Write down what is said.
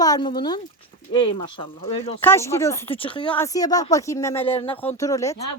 Var mı bunun? Ey maşallah öyle olsun. Kaç kilo sütü çıkıyor? Asiye bak bakayım memelerine, kontrol et. Ya.